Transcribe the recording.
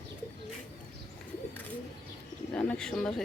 অনেক সুন্দর।